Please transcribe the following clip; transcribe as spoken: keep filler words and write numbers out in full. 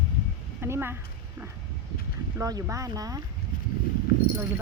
มานี่มา มา รออยู่บ้านนะ รออยู่